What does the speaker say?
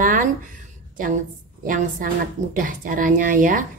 Yang sangat mudah caranya ya.